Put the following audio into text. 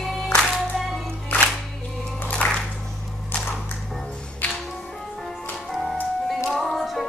Of anything. Let me hold your